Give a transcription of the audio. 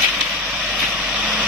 (no speech)